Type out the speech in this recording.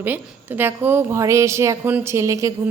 তো দেখো ঘরে এসে এখন ছেলেকে ঘুম।